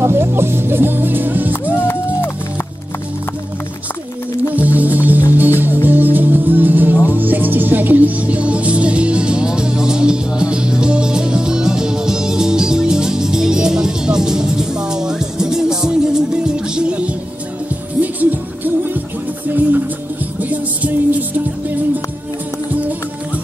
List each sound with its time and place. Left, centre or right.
0.0 s speech: right
1.5 s music: left
4.6 s music: right
18.0 s music: right
20.3 s music: right